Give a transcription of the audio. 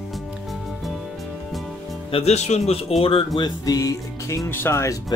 Now this one was ordered with the king size bed.